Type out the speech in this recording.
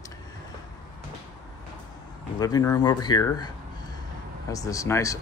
Living room over here has this nice